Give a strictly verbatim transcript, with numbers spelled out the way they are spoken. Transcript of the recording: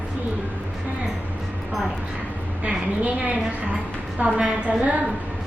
สี่ ห้า ปล่อยค่ะ อ่าอันนี้ง่าย ๆนะคะ ต่อมาจะเริ่ม